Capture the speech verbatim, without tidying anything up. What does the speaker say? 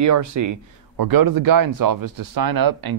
R C or go to the guidance office to sign up and